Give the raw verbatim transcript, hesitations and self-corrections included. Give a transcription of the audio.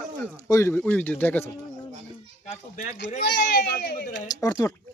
ওই ওই দেখেছো। কাকু ব্যাগ ভরে গেছে, এই বালতির মধ্যে রাখেন। ওর তোর।